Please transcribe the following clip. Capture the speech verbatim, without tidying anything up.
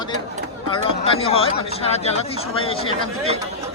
আমাদের রপ্তানি হয়, মানে সারা জেলাতেই সবাই এসে এখান থেকে।